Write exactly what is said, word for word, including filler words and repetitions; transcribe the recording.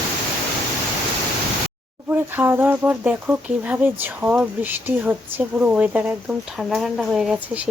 দুপুরে খাওয়া দাওয়ার পর দেখো কিভাবে ঝড় বৃষ্টি হচ্ছে, পুরো ওয়েদার একদম ঠান্ডা ঠান্ডা হয়ে গেছে।